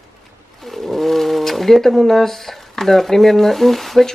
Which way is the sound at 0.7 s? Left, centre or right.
Centre.